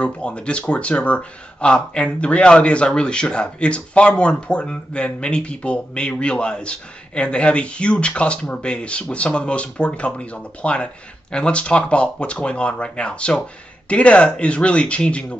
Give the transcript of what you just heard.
On the Discord server. And the reality is I really should have. It's far more important than many people may realize. And they have a huge customer base with some of the most important companies on the planet. And let's talk about what's going on right now. So data is really changing the